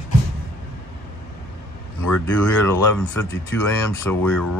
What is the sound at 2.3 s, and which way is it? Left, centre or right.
Speech, centre.